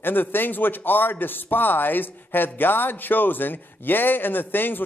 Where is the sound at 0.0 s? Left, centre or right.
Left.